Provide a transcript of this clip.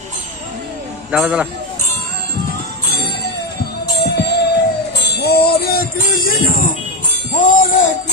দাঁড়া দাঁড়া। হরে কৃষ্ণ হরে।